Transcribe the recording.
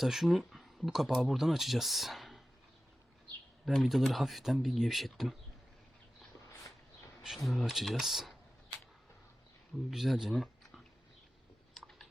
Şunu, bu kapağı buradan açacağız. Ben vidaları hafiften bir gevşettim. Şunları açacağız. Bunu güzelce.